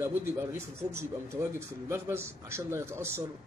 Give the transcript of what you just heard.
لابد يبقى رغيف الخبز يبقى متواجد في المخبز عشان لا يتأثر.